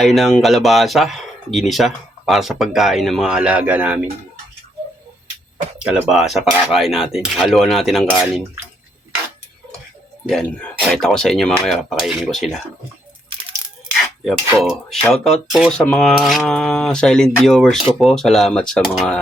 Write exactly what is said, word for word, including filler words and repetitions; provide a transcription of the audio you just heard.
Ng kalabasa, ginisa, para sa pagkain ng mga alaga namin. Kalabasa, pakakain natin. Haluan natin ang kanin. Yan. Pakita ko sa inyo mamaya, pakainin ko sila. Yan po. Shoutout po sa mga silent viewers ko po. Salamat sa mga